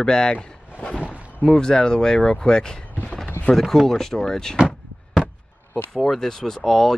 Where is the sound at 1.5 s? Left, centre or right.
Centre.